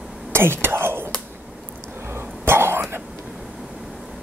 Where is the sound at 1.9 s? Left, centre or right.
Right.